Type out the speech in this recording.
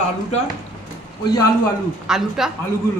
আলুটা, ওই যে আলু আলু আলুটা আলুগুলো।